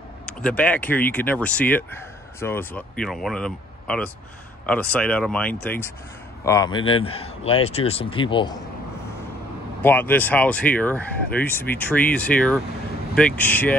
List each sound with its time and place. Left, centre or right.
0.3 s a man's voice: centre
9.8 s speech: centre